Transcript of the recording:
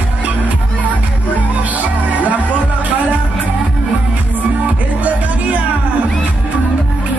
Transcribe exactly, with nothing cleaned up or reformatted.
La porra para Estefanía.